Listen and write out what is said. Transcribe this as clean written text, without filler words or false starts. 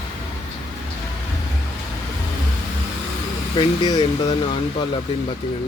பெண்டிர் என்பதன் ஆண்பால் அப்படின்னு பார்த்தீங்கன்னா.